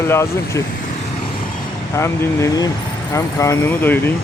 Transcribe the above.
Lazım ki hem dinleneyim hem karnımı doyurayım.